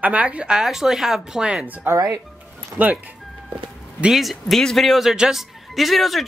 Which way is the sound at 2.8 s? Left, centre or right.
Right.